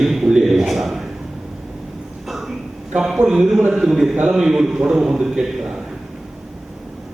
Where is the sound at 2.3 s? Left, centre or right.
Centre.